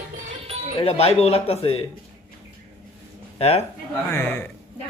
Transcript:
এটা ভাই বউ লাগতাছে। হ্যাঁ। হ্যাঁ।